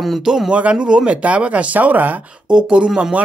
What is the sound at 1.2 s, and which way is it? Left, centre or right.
Speech, right.